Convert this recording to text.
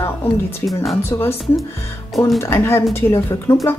Um die Zwiebeln anzurösten und einen halben Teelöffel Knoblauch.